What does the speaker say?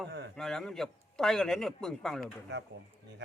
นั่นแหละมันจะต่อยกันเลยเนี่ยปึ้งปังเลยเดี๋ยวนี้ ครับผมนี่ครับ